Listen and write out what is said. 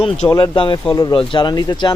জলের দামে ফলের রস যারা নিতে চান।